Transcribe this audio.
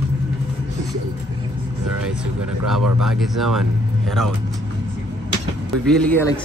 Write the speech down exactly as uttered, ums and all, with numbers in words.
Alright, so we're gonna grab our baggage now and head out. We barely get like.